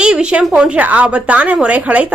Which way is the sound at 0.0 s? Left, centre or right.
Centre.